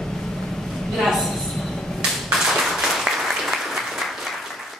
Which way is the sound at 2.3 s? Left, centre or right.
Centre.